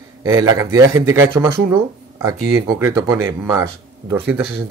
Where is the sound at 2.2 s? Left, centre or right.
Centre.